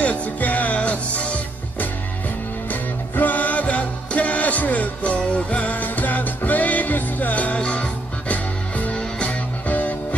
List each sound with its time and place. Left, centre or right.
0.0 s music: left